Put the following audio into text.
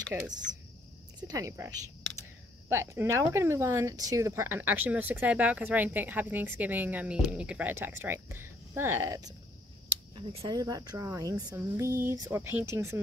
Because it's a tiny brush. But now we're going to move on to the part I'm actually most excited about, because writing Happy Thanksgiving, I mean, you could write a text, right? But I'm excited about drawing some leaves or painting some